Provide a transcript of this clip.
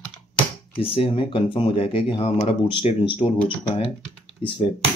जिससे हमें कंफर्म हो जाएगा कि हाँ हमारा बूटस्ट्रैप इंस्टॉल हो चुका है इस वेब।